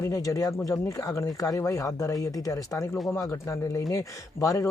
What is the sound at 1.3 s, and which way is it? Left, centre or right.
Speech, left.